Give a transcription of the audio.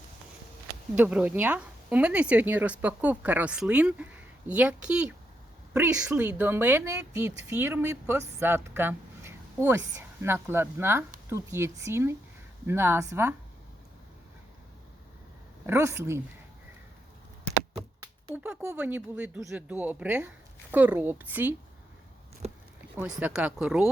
Доброго дня! У мене сьогодні розпаковка рослин, які прийшли до мене від фірми Посадка. Ось накладна, тут є ціни, назва рослин. Упаковані були дуже добре в коробці. Ось така коробка.